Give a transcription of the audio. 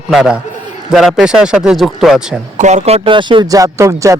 আপনারা যারা পেশার সাথে যুক্ত আছেন। কর্কট রাশির জাতক।